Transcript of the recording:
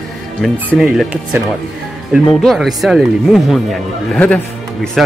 من سنة إلى 3 سنوات. الموضوع الرسالة اللي مو هون، يعني الهدف رسالة.